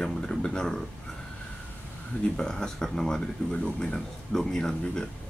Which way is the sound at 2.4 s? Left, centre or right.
Centre.